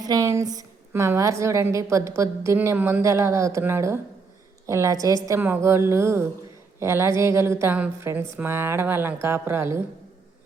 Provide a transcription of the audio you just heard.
Friends, మా వారు చూడండి పొద్దు పొద్దున్నే ముందు ఎలా తాగుతున్నాడు. ఇలా చేస్తే మగోళ్ళు ఎలా చేయగలుగుతాం ఫ్రెండ్స్, మా ఆడవాళ్ళం కాపురాలు.